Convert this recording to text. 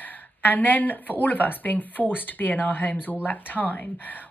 And then for all of us being forced to be in our homes all that time.